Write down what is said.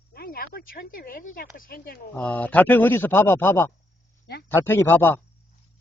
난 약을 쳤는데 왜 이리 자꾸 생겨놓은 아, 달팽이 어디 있어? 봐봐, 봐봐. 예? 달팽이 봐봐.